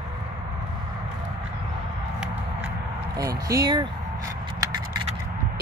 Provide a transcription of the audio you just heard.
And here.